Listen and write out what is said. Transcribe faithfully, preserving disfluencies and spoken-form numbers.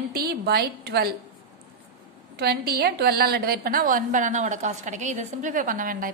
Twenty by twelve. டுவெண்ட்டியை டுவெல்லால் divide பண்ணால் one பனானாவோட cost கிடைக்கும். இதை சிம்பிளிஃபை பண்ண வேண்டாம்.